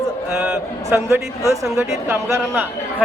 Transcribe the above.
संघटित असंघटित कामगारांना.